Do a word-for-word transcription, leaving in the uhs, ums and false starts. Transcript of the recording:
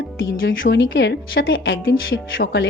তিনজন সৈনিকের সাথে একদিন সকালে।